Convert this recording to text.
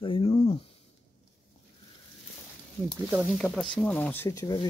Aí não implica ela vir cá pra cima não. Se tiver